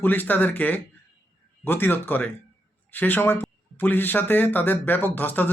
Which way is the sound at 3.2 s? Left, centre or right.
Left.